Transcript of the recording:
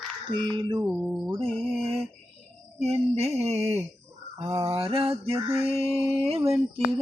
ത്തിലൂടെ എന്റെ ആരാധ്യദേവൻ.